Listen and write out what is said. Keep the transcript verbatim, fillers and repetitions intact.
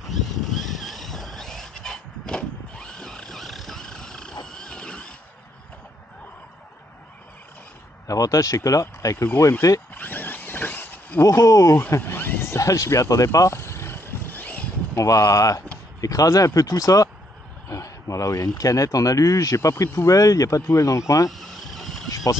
L'avantage, c'est que là, avec le gros M T, wow, ça je m'y attendais pas. On va écraser un peu tout ça. Voilà, il y a une canette en alu. J'ai pas pris de poubelle, il n'y a pas de poubelle dans le coin. Je pense